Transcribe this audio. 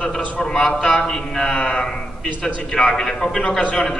Trasformata in pista ciclabile. Proprio in occasione.